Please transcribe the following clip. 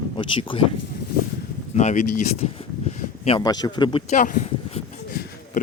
Очікує на від'їзд. Я бачив прибуття.